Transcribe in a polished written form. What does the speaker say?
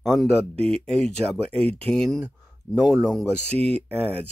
Under the age of 18 no longer see ads.